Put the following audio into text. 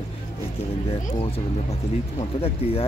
vender cosas, vender pastelitos, un montón de actividades.